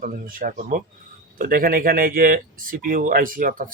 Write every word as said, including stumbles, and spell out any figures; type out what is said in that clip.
আপনাদের সাথে শেয়ার করব। তো দেখেন, এখানে এই যে সিপিইউ আইসি অর্থাৎ।